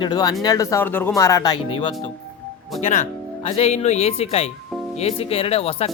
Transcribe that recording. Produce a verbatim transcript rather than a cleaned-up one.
ಹಿಡಿದು ಹನ್ನೆರಡು ಸಾವಿರದವರೆಗೂ ಮಾರಾಟ ಆಗಿದೆ ಇವತ್ತು, ಓಕೆನಾ? ಅದೇ ಇನ್ನು ಏಸಿಕಾಯಿ, ಏಸಿಕಾಯಿ ಎರಡೇ ಹೊಸ.